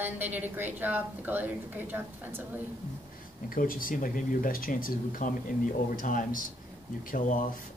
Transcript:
And they did a great job. The goalie did a great job defensively. And Coach, it seemed like maybe your best chances would come in the overtimes. You kill off.